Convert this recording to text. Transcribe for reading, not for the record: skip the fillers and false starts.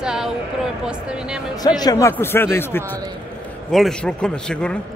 U prvoj postavi nemaju Sad ću ja Maku sve da ispitam. Voliš rukomet, sigurno?